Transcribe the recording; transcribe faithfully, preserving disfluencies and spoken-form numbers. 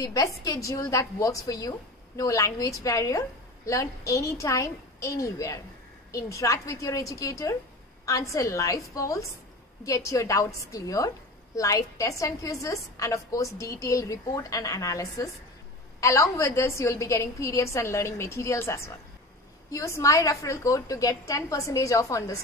The best schedule that works for you, no language barrier, learn anytime, anywhere. Interact with your educator, answer live polls, get your doubts cleared, live tests and quizzes, and of course detailed report and analysis. Along with this, you will be getting P D Fs and learning materials as well. Use my referral code to get ten percent off on this.